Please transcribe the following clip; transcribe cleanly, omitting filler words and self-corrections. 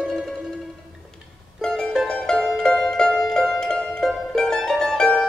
(no speech)